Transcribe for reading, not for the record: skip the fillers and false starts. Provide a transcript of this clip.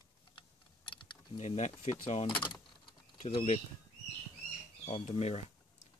And then that fits on to the lip of the mirror.